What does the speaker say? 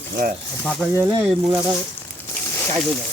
হ্যাঁ। বাতাস এলে এই মুড়াটা কাজ হয়ে যাবে।